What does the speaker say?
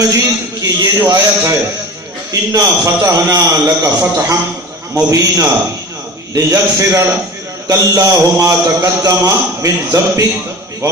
मजीद की ये जो आयत है, इन्ना फतहना लका फतहम मुबीना लियग़फिर लकल्लाहु मा तक़द्दमा मिन ज़म्बिक।